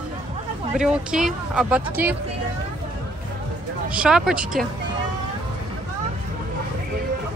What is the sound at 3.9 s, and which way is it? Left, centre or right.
Speech, centre.